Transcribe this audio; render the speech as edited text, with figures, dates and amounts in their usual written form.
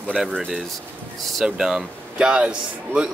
Whatever it is. It's so dumb. Guys, look.